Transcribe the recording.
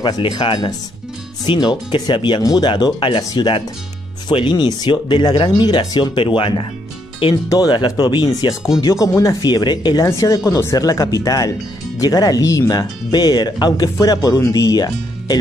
Lejanas, sino que se habían mudado a la ciudad. Fue el inicio de la gran migración peruana. En todas las provincias cundió como una fiebre el ansia de conocer la capital, llegar a Lima, ver, aunque fuera por un día, el